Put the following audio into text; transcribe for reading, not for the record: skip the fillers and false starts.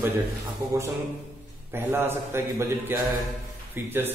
Budget, आपको question पहला आ सकता है कि बजट क्या है, फीचर्स।